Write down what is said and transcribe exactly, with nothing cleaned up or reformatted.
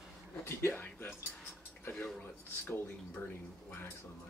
Yeah, that's, I don't want scalding, burning wax on my.